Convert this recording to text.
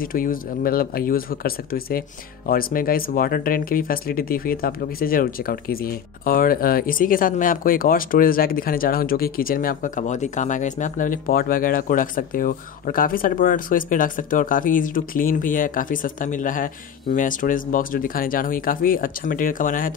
To use, मतलब use कर सकते हो इसे। और इसमें guys water drain की भी फैसिलिटी दी हुई है, तो आप लोग इसे ज़रूर चेकआउट कीजिए। और इसी के साथ मैं आपको एक और स्टोरेज रैक दिखाने जा रहा हूँ जो कि किचन में आपका बहुत ही काम आएगा। इसमें आप अपने पॉट वगैरह को रख सकते हो और काफ़ी सारे प्रोडक्ट्स को इस पर रख सकते हो और काफ़ी easy to clean भी है, काफ़ी सस्ता मिल रहा है। मैं स्टोरेज बॉक्स जो दिखाने जा रहा हूँ ये काफ़ी अच्छा मटेरियल का बना है।